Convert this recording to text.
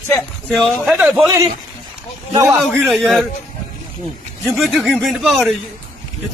ဆဲး ဟဲဒီးဖိလံ ယလီၤဂ့ၤဒီး ယမ့ၢ်တဂ့ၤမ့ၢ်တဘၣ်အီၤဒီး ယ